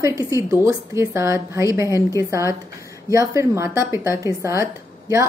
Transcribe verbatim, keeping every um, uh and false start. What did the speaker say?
फिर किसी दोस्त के साथ, भाई बहन के साथ, या फिर माता पिता के साथ, या।